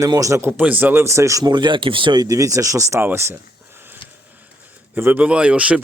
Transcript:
Не можна купити, залив цей шмурдяк і все, і дивіться, що сталося. Вибиваю ошибку.